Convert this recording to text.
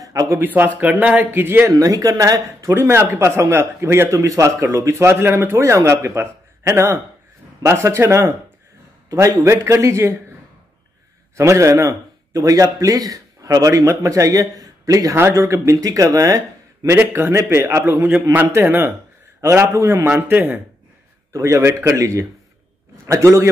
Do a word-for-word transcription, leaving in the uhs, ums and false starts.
आपको विश्वास करना है कीजिए, नहीं करना है थोड़ी मैं आपके पास आऊंगा कि भैया तुम विश्वास कर लो, विश्वास दिलाने में थोड़ी आऊंगा आपके पास, है ना, बात सच है ना। तो भाई वेट कर लीजिए, समझ रहे हैं ना। तो भैया प्लीज हड़बड़ी मत मचाइए, प्लीज हाथ जोड़ के विनती कर रहे हैं, मेरे कहने पे आप लोग मुझे मानते हैं ना, अगर आप लोग मुझे मानते हैं तो भैया वेट कर लीजिए। और जो लोग ये